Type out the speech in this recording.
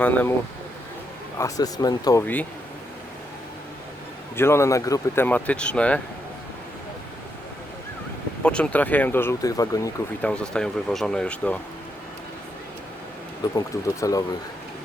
Zwanemu assessmentowi, dzielone na grupy tematyczne, po czym trafiają do żółtych wagoników i tam zostają wywożone już do punktów docelowych.